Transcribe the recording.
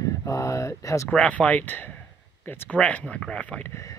It has graphite. It's not graphite.